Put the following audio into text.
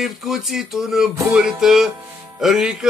Cuțitul în burtă, rică.